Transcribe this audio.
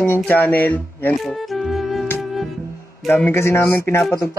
Yung channel, yan po. Dami kasi namin pinapatugtog.